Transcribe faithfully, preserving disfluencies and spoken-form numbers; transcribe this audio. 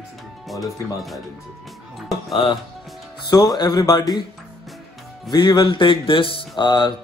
Olive की माँ Thailand से थी। So everybody, we will take this.